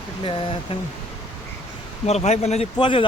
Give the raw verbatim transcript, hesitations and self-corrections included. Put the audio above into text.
એટલે તમે મારો ભાઈ બન હજી પહોંચે.